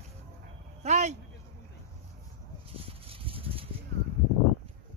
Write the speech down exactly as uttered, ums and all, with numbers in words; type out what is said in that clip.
Sai.